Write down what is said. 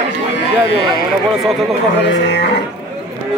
Gap yo'q. Ona bola sotildi, xudo xolasa.